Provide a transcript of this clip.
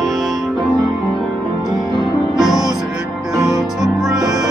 Music builds a bridge.